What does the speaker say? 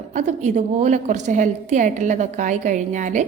അതും ഇതുപോലെ കുറച്ച് ഹെൽത്തി ആയിട്ടുള്ളതൊക്കെ ആയി കഴിഞ്ഞാൽ.